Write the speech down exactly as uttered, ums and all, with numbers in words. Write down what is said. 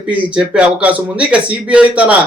చెప్పే అవకాశం ఉంది. ఇక సిబిఐ తన